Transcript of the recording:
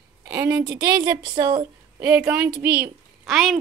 And in today's episode, we are going to be, I am